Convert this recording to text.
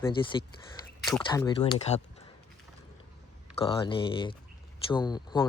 26 ทุกท่านไว้ด้วยนะครับ ก็ในช่วงห้วง